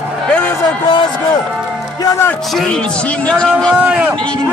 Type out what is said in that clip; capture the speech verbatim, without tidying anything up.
It isn't Glasgow. You're a cheat. You're a liar.